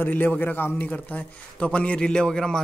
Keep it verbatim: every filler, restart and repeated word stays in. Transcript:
Relay वगैरह काम नहीं करता है, तो अपन ये रिले वगैरह।